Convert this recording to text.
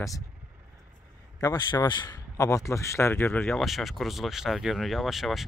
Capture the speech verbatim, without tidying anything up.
Yavaş-yavaş abadlıq işləri görülür, yavaş-yavaş quruculuq işləri görülür, yavaş-yavaş.